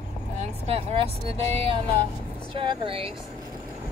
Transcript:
And then spent the rest of the day on the strawberries.